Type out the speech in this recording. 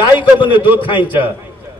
गाईको पनि दुध खाइन्छ।